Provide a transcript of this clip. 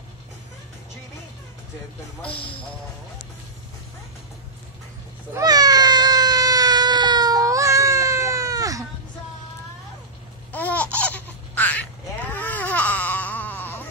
Jimmy? Gentleman. Oo. Wow!